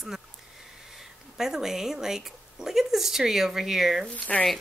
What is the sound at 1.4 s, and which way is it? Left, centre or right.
Speech, centre.